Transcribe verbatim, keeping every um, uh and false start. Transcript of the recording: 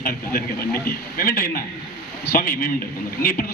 తొందరగా బండి. మేమేంటో ఇన్నా స్వామి, మేమేంటో తొందరగా. ఇప్పుడు.